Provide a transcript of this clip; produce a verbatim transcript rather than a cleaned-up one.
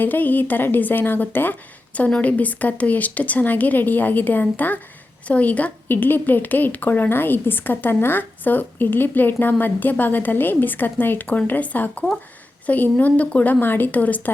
ಈ ಥರ ಡಿಸೈನ್ ಆಗುತ್ತೆ. ಸೊ ನೋಡಿ, ಬಿಸ್ಕತ್ತು ಎಷ್ಟು ಚೆನ್ನಾಗಿ ರೆಡಿಯಾಗಿದೆ ಅಂತ. ಸೊ ಈಗ ಇಡ್ಲಿ ಪ್ಲೇಟ್ಗೆ ಇಟ್ಕೊಳ್ಳೋಣ ಈ ಬಿಸ್ಕತ್ತನ್ನು. ಸೊ ಇಡ್ಲಿ ಪ್ಲೇಟ್ನ ಮಧ್ಯಭಾಗದಲ್ಲಿ ಬಿಸ್ಕತ್ನ ಇಟ್ಕೊಂಡ್ರೆ ಸಾಕು. ಸೊ ಇನ್ನೊಂದು ಕೂಡ ಮಾಡಿ ತೋರಿಸ್ತಾ.